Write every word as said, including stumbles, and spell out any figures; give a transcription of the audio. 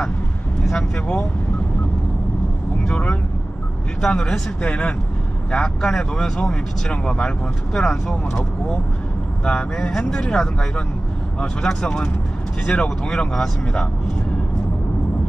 인 상태고 공조를 일 단으로 했을 때에는 약간의 노면 소음이 비치는 거 말고는 특별한 소음은 없고, 그 다음에 핸들이라든가 이런 어, 조작성은 디젤하고 동일한 것 같습니다.